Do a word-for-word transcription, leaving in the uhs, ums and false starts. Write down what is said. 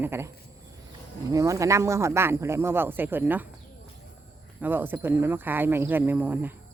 นะก็ได้ แม่มอนก็นำเมื่อหอดบ้านพุ่นแหละเมื่อเว้าใส่เพิ่นเนาะ มาเว้าใส่เพิ่นมันมาขายไม้เฮือนแม่มอนนะ